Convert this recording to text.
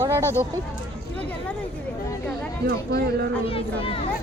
ಓಡಾಡೋದು. ಯಪ್ಪ, ಎಲ್ಲರೂ ಹೋಗಿದ್ರು.